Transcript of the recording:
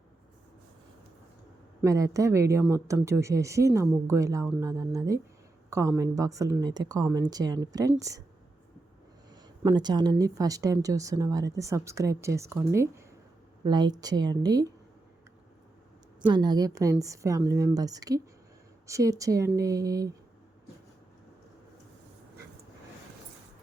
మీరైతే వీడియో మొత్తం చూసేసి నా ముగ్గు ఎలా ఉన్నదన్నది కామెంట్ బాక్స్లో అయితే కామెంట్ చేయండి ఫ్రెండ్స్. మన ఛానల్ని ఫస్ట్ టైం చూస్తున్న వారైతే సబ్స్క్రైబ్ చేసుకోండి, లైక్ చేయండి, అలాగే ఫ్రెండ్స్ ఫ్యామిలీ మెంబర్స్కి షేర్ చేయండి.